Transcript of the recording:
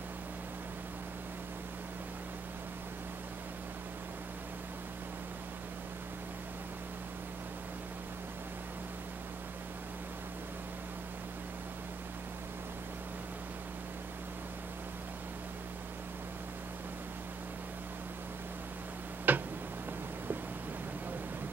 (no speech)